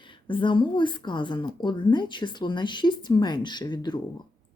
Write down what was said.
За умовою сказано, одне число на 6 менше від другого.